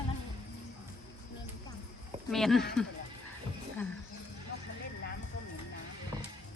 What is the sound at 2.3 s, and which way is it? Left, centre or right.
Speech, centre.